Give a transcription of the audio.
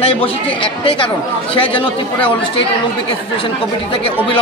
বসেছি একটাই কারণ, সে যেন Tripura state Olympic association committee থেকে অবিলম্বে।